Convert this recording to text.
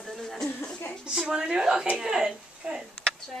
Okay. Does she want to do it? Okay, good, good.